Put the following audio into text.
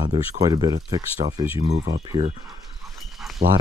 There's quite a bit of thick stuff as you move up here. A lot